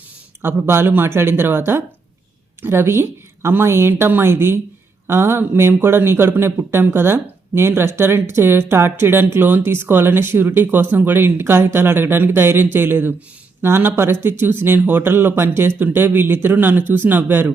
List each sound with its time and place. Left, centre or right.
0.4 s speech: right